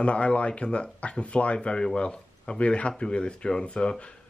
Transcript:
And that I like and that I can fly very well. I'm really happy with this drone, so.